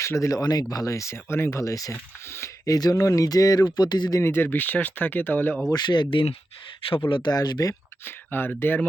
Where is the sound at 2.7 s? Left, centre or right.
Left.